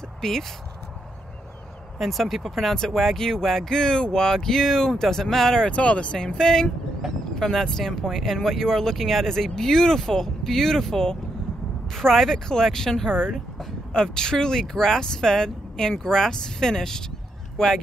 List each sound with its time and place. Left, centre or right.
0.2 s speech: centre
2.0 s speech: centre
5.6 s speech: left
6.1 s speech: centre